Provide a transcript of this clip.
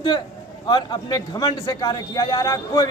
और अपने घमंड से कार्य किया जा रहा है। कोई।